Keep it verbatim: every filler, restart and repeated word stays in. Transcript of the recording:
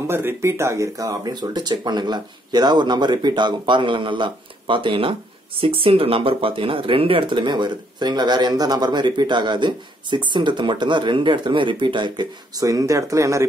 Number repeat ஆகியிருக்கா அப்படின்னு சொல்லிட்டு check பண்ணுங்களேன். ஏதாவது ஒரு நம்பர் ரிப்பீட் ஆகும் பாருங்களேன். நல்லா பாத்தீங்கன்னா சிக்ஸ்ன்ற நம்பர் பாத்தீங்கன்னா ரெண்டு இடத்துலயுமே வருது. சரிங்களா? வேற எந்த நம்பருமே ரிப்பீட் ஆகாது. சிக்ஸ்ன்றது மட்டும்தான் ரெண்டு இடத்துலயுமே ரிப்பீட் ஆயிருக்கு. ஸோ இந்த இடத்துல என்ன